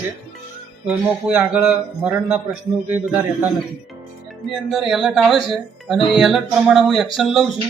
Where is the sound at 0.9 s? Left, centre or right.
Centre.